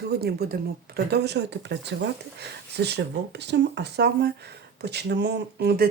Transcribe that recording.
Сьогодні будемо продовжувати працювати з живописом, а саме почнемо.